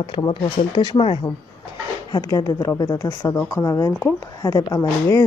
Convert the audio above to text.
فترة ما تواصلتش معاهم. هتجدد رابطة الصداقة ما بينكم، هتبقى مليانة.